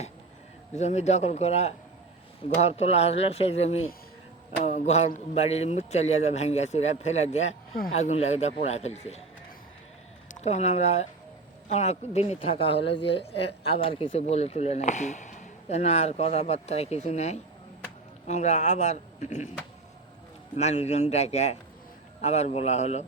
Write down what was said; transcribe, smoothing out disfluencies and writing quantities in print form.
জমি দখল করা ঘর তোলা হলো, সেই জমি ঘর বাড়ির মুচালিয়া যা ভেঙ্গা চুরা ফেলে দিয়ে আগুন লাগিয়ে দিয়ে পোড়া ফেলছে। তখন আমরা অনেক দিনই থাকা হলো যে আবার কিছু বলে তুলে নাকি, না আর কথাবার্তা কিছু নেই। আমরা আবার মানুষজন ডাকে আবার বলা হলো।